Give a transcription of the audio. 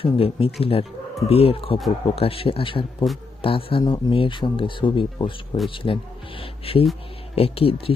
সঙ্গে মিথিলার বিয়ের খবর প্রকাশ্যে আসার পর তাহসানও মেয়ের সঙ্গে ছবি পোস্ট করেছিলেন। সেই একই।